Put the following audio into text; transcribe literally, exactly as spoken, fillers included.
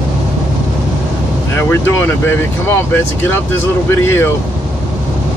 Yeah, we're doing it, baby. Come on, Betsy. Get up this little bitty hill.